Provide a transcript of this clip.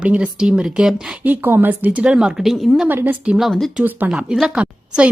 அப்படிங்கிற ஸ்ட்ரீம் இருக்கு. E commerce, digital marketing இந்த மாதிரியான ஸ்ட்ரீம்லாம் வந்து சூஸ் பண்ணலாம். இதில் ஸோ.